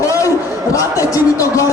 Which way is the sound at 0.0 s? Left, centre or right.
Left.